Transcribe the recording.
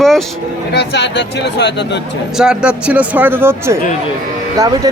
বয়স? এটা 4 দাঁত ছিল, 6 দাঁত হচ্ছে। 4 দাঁত ছিল, 6 দাঁত হচ্ছে। গাভীটা।